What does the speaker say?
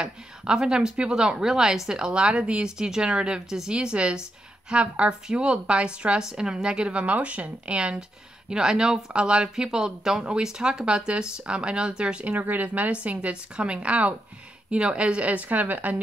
Oftentimes people don't realize that a lot of these degenerative diseases are fueled by stress and a negative emotion. And, you know, I know a lot of people don't always talk about this. I know that there's integrative medicine that's coming out, you know, as kind of a